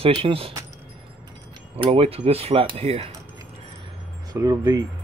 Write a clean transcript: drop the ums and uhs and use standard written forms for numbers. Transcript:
Positions all the way to this flat here. So it'll be